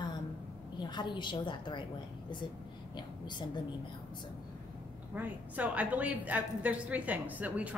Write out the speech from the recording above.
You know, how do you show that the right way? Is it, you know, we send them emails and... Right. So I believe there's three things that we try.